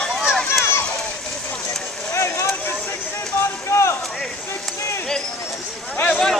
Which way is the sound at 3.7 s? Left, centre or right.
Left.